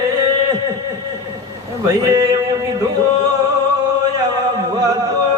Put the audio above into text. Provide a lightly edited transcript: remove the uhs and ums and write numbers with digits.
ભાઈએ એવું કીધું, આવા ભુવા તો.